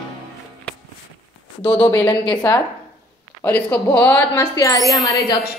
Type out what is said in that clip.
दो दो बेलन के साथ। और इसको बहुत मस्ती आ रही है हमारे जक्ष।